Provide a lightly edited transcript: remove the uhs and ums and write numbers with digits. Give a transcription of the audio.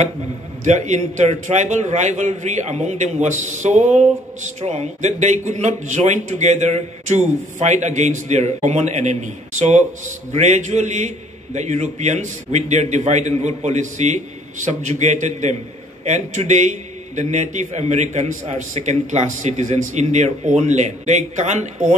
But the intertribal rivalry among them was so strong that they could not join together to fight against their common enemy. So gradually, the Europeans, with their divide and rule policy, subjugated them. And today, the Native Americans are second-class citizens in their own land. They can't own